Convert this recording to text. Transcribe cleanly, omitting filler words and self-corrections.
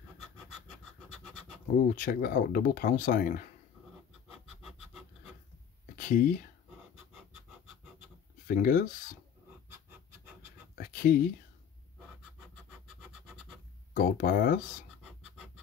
Oh, check that out. Double pound sign. A key. Fingers. A key. Gold bars.